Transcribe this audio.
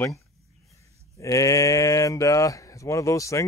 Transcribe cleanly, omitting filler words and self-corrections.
And it's one of those things.